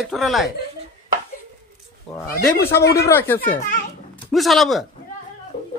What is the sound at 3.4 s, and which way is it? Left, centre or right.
Speech, left.